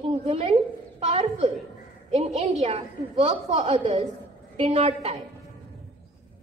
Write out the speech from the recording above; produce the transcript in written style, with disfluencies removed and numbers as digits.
Women powerful in India to work for others did not die.